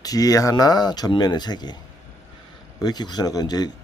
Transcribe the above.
뒤에 하나, 전면에 3개. 이렇게 구성하고 이제.